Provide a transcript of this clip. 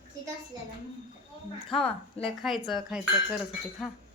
खावा, लय खायचं खायचं करत होते, खा.